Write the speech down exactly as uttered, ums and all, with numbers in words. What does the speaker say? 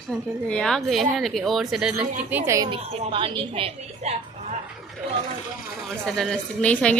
के लिए आ गए हैं, लेकिन और ज़्यादा नज़दीक नहीं जाएंगे। देखिए पानी है, और ज़्यादा नज़दीक नहीं जाएंगे।